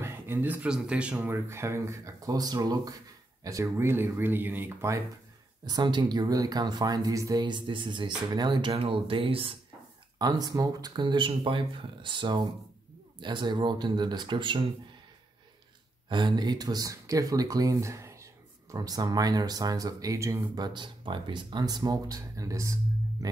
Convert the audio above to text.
In this presentation we're having a closer look at a really, really unique pipe, something you really can't find these days. This is a Savinelli General Dave's unsmoked condition pipe. So, as I wrote in the description, and it was carefully cleaned from some minor signs of aging, but pipe is unsmoked, and this